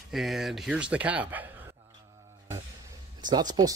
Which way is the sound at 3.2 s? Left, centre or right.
Centre.